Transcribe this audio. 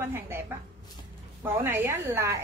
Anh hàng đẹp á. Bộ này á là.